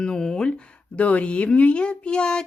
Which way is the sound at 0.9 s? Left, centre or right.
Left.